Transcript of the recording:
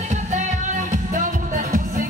Até hora, não muda.